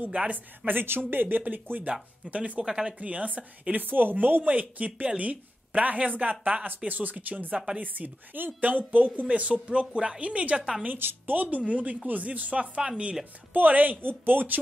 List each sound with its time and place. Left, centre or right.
0.1 s a woman's voice: right
0.7 s a woman's voice: right
2.3 s a woman's voice: right
4.5 s a woman's voice: right
9.3 s a woman's voice: right
11.0 s speech: right
11.4 s speech: right
12.8 s a woman's voice: right
13.5 s a woman's voice: right
14.0 s speech: right